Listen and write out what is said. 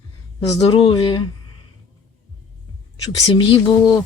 Здорові, щоб в сім'ї було.